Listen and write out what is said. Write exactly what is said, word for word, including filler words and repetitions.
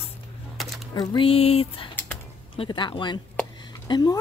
A wreath. Look at that one. And more.